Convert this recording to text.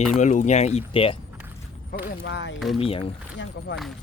เห็นว่าลูกย่างอีแตะ เขาเอิ้นว่า บ่มีหยัง อิหยังก็พอนี่